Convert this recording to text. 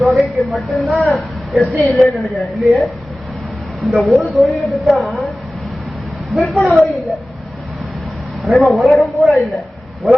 வகைக்கு மட்டும்தான் எஸ்டி இல்லைன்னு நினைக்கிறேன், இல்லையே? இந்த ஒரு தொழிலுக்கு தான் விற்பனை வரி இல்லை. அதே மாதிரி உலகம் பூரா இல்லை.